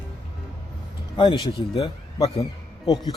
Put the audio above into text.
Aynı şekilde bakın, ok.